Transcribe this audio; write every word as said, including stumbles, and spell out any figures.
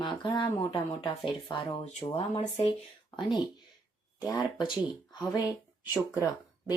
ઘણા મોટા મોટા ફેરફારો જોવા મળશે. અને ત્યાર પછી હવે શુક્ર.